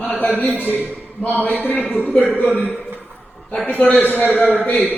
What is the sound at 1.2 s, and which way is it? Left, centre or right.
A man's voice, left.